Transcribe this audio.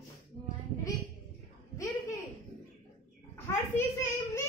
दीर्घ, हर्षी से इमली।